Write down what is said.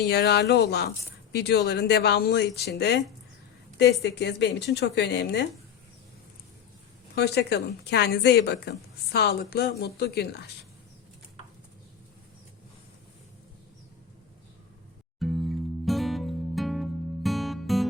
Yararlı olan videoların devamlılığı için de destekleriniz benim için çok önemli. Hoşça kalın. Kendinize iyi bakın. Sağlıklı, mutlu günler.